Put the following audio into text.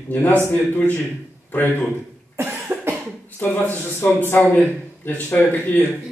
Ненастные тучи пройдут. В 126-м псалме я читаю такие